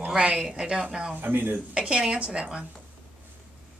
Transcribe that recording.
Right, I don't know. I mean, I can't answer that one.